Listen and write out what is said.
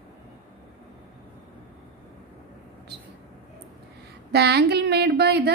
The angle made by the